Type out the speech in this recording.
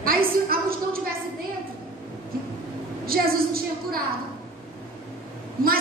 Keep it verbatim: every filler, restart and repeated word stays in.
Aí se a multidão estivesse dentro, Jesus não tinha curado. Mas